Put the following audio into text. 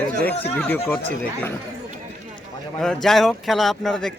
দেখছি, ভিডিও করছি, দেখি। যাই হোক, খেলা আপনারা।